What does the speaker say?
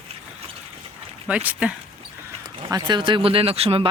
Бачите? А це той будинок, що ми бачили.